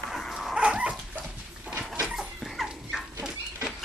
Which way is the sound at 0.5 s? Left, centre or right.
Right.